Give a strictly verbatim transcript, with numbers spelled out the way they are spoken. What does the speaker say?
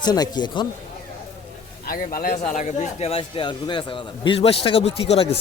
নাকি এখন? আগে ভালো আছে, আর আগে বিশ টাকা বাইশ টাকা, কমে গেছে বাজার। বিশ বাইশ টাকা বিক্রি করা গেছে।